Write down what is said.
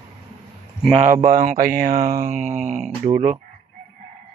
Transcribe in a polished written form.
Mahaba ang kanyang dulo.